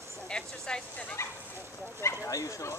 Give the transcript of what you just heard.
Exercise finished. Now you show up.